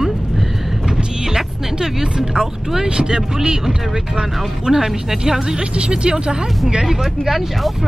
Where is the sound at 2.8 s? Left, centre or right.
Right.